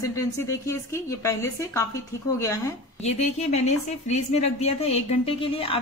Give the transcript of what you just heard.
Consistency देखिए इसकी, ये पहले से काफी थिक हो गया है। ये देखिए मैंने इसे फ्रीज में रख दिया था 1 घंटे के लिए। अब।